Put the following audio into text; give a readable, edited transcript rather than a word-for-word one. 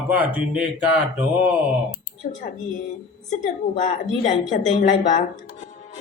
ဘၣ်ဒုးန့ၢ်ကါဒီး ဖြုတ်ချပြီးရင် စစ်တပ်ကိုပါ အပြီးတိုင် ဖျက်သိမ်းလိုက်ပါ။